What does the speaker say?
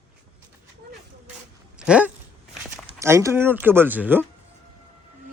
હે, આ ઇન્ટરનેટનો જ કેબલ છે જો.